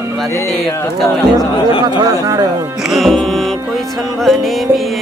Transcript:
कोही छन् भने।